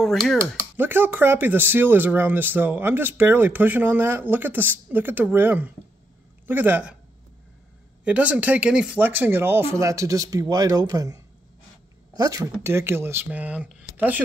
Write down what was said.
Over here. Look how crappy the seal is around this though. I'm just barely pushing on that. Look at this, look at the rim. Look at that. It doesn't take any flexing at all for that to just be wide open. That's ridiculous, man. That should